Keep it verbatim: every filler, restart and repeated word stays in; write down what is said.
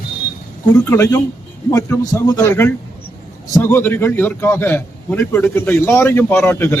குருக்களையும் மற்றும் சகோதரர்கள் சகோதரிகள் இதற்காக முனைப்பு எடுக்கின்ற எல்லாரையும் பாராட்டுகிறேன்.